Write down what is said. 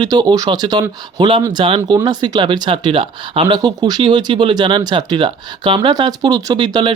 ও সচেতন হলাম জানান কন্যাশ্রী ক্লাবের ছাত্রীরা। আমরা খুব খুশি হয়েছি বলে জানান ছাত্রীরা। কামরা তাজপুর উচ্চ বিদ্যালয়ের।